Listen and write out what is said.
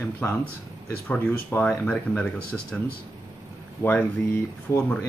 Implant is produced by American Medical Systems, while the former